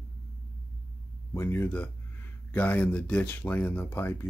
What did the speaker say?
When you're the guy in the ditch laying the pipe,